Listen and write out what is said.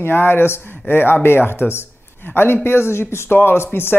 Em áreas abertas. A limpeza de pistolas, pincéis.